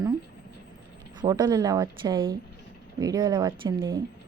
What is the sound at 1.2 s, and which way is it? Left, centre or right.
A woman's voice, centre.